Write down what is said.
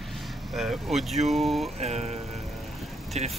Audio, téléphone.